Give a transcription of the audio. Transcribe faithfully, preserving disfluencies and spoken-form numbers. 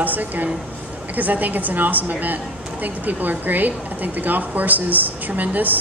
Classic, and because I think it's an awesome event. I think the people are great. I think the golf course is tremendous.